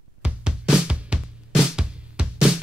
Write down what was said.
(no speech)